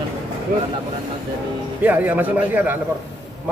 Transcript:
Laporan dari Iya, masing-masing ada lapor.